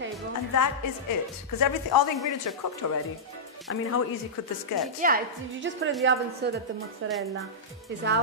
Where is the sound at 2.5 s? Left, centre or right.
Left.